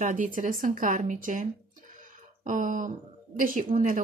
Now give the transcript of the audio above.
Tradițiile sunt karmice, deși unele